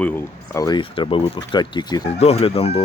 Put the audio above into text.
Вигул. Але їх треба випускати тільки з доглядом, бо